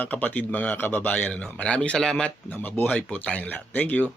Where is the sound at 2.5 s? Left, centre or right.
Left.